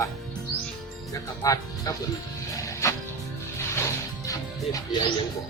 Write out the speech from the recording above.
จักรพรรดิกับเพิ่น เนเปียหยังบ่